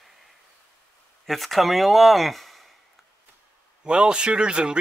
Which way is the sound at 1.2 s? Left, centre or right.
Centre.